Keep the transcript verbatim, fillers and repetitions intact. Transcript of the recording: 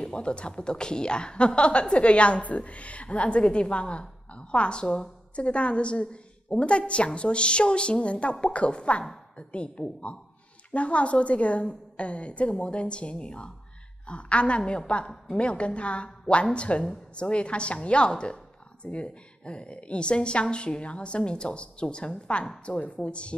我都差不多去啊，这个样子。那这个地方啊，话说这个当然就是我们在讲说修行人到不可犯的地步啊。那话说这个呃，这个摩登伽女啊，啊，阿难没有办，没有跟他完成所谓他想要的啊，这个呃以身相许，然后生米煮煮成饭作为夫妻。